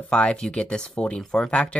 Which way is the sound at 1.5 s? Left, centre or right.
Left.